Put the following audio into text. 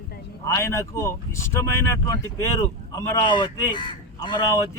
ఆయనకు ఇష్టమైనటువంటి పేరు అమరావతి. అమరావతి.